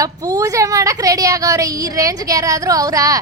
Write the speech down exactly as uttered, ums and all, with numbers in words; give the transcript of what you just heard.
ಪೂಜೆ ಮಾಡಕ್ ರೆಡಿ ಆಗವ್ರೆ. ಈ ರೇಂಜ್ಗೆ ಯಾರಾದ್ರೂ ಅವ್ರ?